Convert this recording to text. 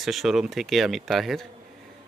Showroom থেকে আমি তাহের।